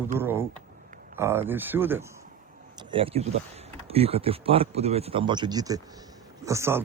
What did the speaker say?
Дорогу, а не всюди. Я хотів туди поїхати в парк, подивитися, там бачу, діти на санках.